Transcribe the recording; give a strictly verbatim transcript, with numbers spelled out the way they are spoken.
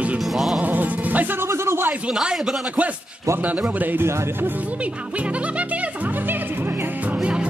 Wizard of Oz. I said, oh, Wizard of Wise, when I have been on a quest, walking down the road, I do. We had a lot of kids, a lot of kids.